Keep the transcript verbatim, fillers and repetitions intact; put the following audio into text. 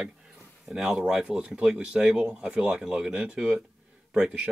And now the rifle is completely stable. I feel I can load it into it, break the shot.